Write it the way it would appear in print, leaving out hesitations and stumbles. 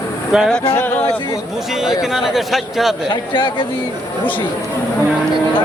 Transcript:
ভুসি কেনা নাকি 60 টাকা। 60 টাকা কেজি ভুসি।